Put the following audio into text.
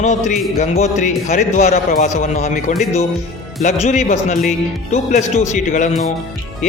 ಯಮುನೋತ್ರಿ, ಗಂಗೋತ್ರಿ, ಹರಿದ್ವಾರ ಪ್ರವಾಸವನ್ನು ಹಮ್ಮಿಕೊಂಡಿದ್ದು, ಲಕ್ಸುರಿ ಬಸ್ನಲ್ಲಿ 2+2 ಸೀಟ್ಗಳನ್ನು.